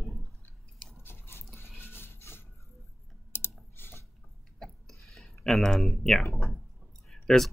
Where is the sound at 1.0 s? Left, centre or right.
Left.